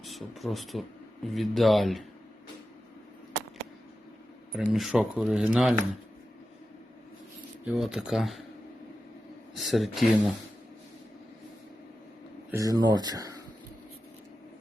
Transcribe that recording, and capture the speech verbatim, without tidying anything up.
Все просто в ідеалі. Ремішок оригінальний. І отака сертіна жіноча.